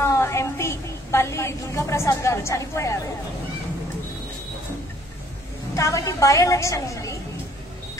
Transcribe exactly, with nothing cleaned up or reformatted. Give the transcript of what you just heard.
MP బల్లి దుర్గాప్రసాద్ గారు చనిపోయారు కాబట్టి బై ఎలక్షన్ ఉంది.